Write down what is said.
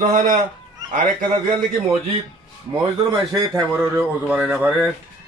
Hána, ar ekkán ziyán niki mosjid, mosjidor maincé thaimor uore uzu banai no farer.